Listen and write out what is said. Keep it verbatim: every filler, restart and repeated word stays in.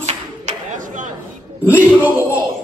Leaping over walls.